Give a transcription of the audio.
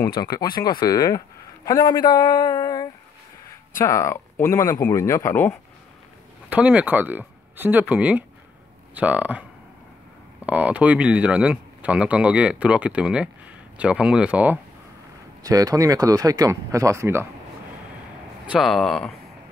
공장크에 오신 것을 환영합니다. 자, 오늘 만난 보물은요, 바로 터니메카드 신제품이 자, 토이빌리지라는 장난감 가게에 들어왔기 때문에 제가 방문해서 제 터니메카드 살 겸 해서 왔습니다. 자,